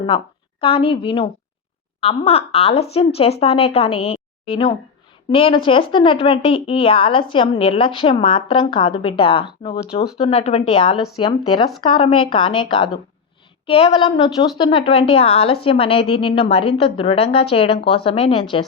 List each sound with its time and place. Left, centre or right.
0.6 s a woman's voice: left
10.9 s speech: centre
11.2 s a woman's voice: centre